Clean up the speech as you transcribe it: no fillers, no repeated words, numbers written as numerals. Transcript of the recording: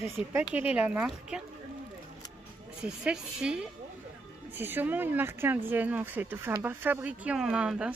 Je sais pas quelle est la marque. C'est celle-ci. C'est sûrement une marque indienne en fait. Enfin, fabriquée en Inde, hein,